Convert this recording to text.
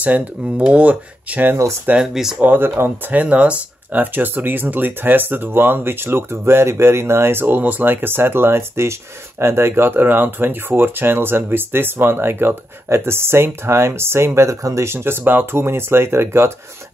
more channels than with other antennas. I've just recently tested one which looked very, very nice, almost like a satellite dish, and I got around 24 channels. And with this one I got at the same time, same weather condition, just about 2 minutes later I got